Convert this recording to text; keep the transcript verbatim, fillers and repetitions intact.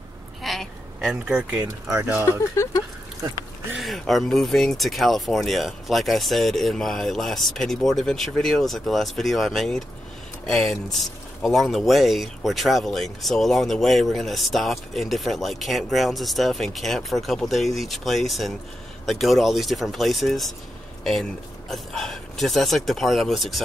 Hey. And Gherkin, our dog, are moving to California. Like I said in my last Pennyboard adventure video, it was like the last video I made. And along the way, we're traveling. So along the way, we're gonna stop in different like campgrounds and stuff and camp for a couple days each place and like go to all these different places. And just that's like the part I'm most excited.